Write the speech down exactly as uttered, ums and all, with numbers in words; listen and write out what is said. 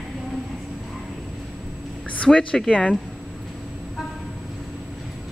Switch again.